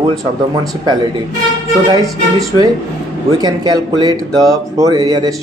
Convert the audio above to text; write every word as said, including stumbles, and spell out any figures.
Rules of the municipality. So guys, in this way we can calculate the floor area ratio.